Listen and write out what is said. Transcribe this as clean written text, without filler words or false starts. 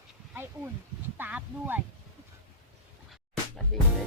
ไออุ่นสตาฟด้วย สวัสดีเลย